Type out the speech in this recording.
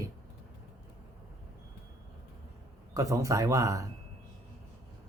ก็สงสัยว่า